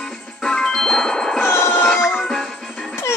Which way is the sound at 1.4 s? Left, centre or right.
Left.